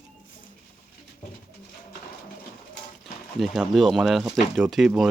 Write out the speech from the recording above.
นี่ครับรื้อออกมาแล้วนะครับติดอยู่ที่บริ